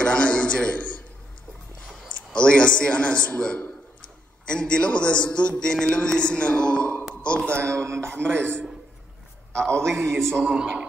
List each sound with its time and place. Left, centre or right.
0.0 s a man's voice: left
2.3 s a man's voice: centre
5.6 s a sound: centre
6.0 s a man's voice: centre
7.6 s a sound: right
8.2 s a man's voice: right
9.6 s a man's voice: left
9.8 s a man's voice: right
10.4 s speech: centre